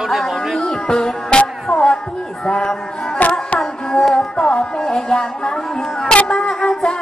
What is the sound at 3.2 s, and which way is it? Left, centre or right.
Music, left.